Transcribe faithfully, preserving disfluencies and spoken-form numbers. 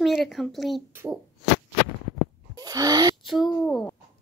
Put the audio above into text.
Me to complete fool. Fool.